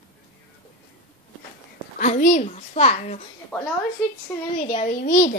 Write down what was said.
Ali ima, stvarno. Na ovoj slici se ne vidi, ali vide.